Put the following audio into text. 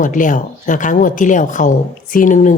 วดแล้วนะคะ งวดที่แล้วเข้า 411